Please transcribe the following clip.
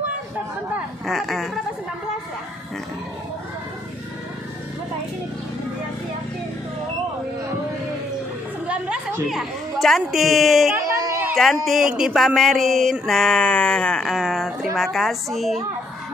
Bentar. Berapa 19 ya? 19 ya, Umi ya? Cantik. Cantik dipamerin. Nah, terima kasih.